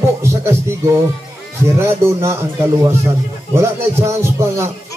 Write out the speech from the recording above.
Sa kastigo, sirado na ang kaluwasan. Wala na chance pa nga.